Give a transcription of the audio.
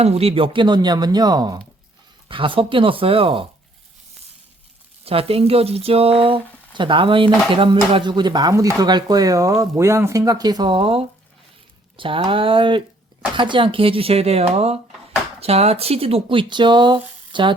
우리 몇 개 넣었냐면요, 5개 넣었어요. 자, 땡겨주죠. 자, 남아있는 계란물 가지고 이제 마무리 들어갈 거예요. 모양 생각해서 잘 타지 않게 해주셔야 돼요. 자, 치즈 녹고 있죠? 자,